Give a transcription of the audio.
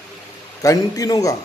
కంటిన్యూగా.